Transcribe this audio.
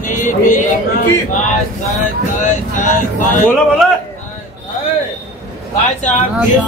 बोला बोला.